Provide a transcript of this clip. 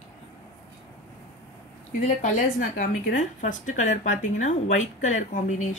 இதில் கலர்ஸ் நான் காமிக்கிறேன். ஃபஸ்ட்டு கலர் பார்த்தீங்கன்னா white colour combination.